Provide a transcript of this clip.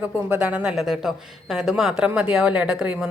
പോകുമ്പോൾ ഇതാണ് നല്ലത് കേട്ടോ. ഇത് മാത്രം മതിയാവില്ല ക്രീം.